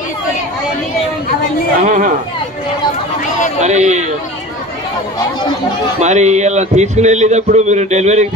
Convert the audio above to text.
మరి ఇలా తీసుకుని వెళ్ళేటప్పుడు మీరు డెలివరీ.